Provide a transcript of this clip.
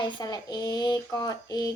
สระเอ กอเอ